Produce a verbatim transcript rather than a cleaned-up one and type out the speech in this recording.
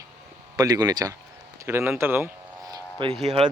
पलीकडून तिकडे नंतर जाऊ. पहिले ही हळद.